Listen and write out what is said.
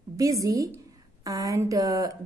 busy, and